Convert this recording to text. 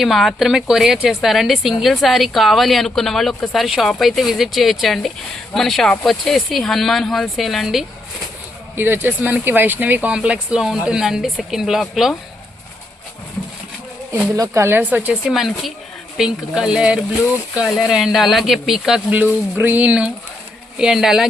మాత్రమే కొరియర్ చేస్తారండి. సింగిల్ శారీ కావాలి అనుకున్న వాళ్ళు ఒక్కసారి షాప్ అయితే విజిట్ చేయొచ్చండి. మన షాప్ వచ్చేసి హనుమాన్ హోల్సేల్ అండి. ఇది వచ్చేసి మనకి వైష్ణవి కాంప్లెక్స్లో ఉంటుందండి, సెకండ్ బ్లాక్లో. ఇందులో కలర్స్ వచ్చేసి మనకి pink colour, blue colour and అలాగే peacock blue, green and అలాగే.